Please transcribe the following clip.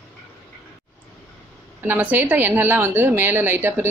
நம்ம சேர்த்த எண்ணெய்லாம் வந்து மேலே லைட்டாக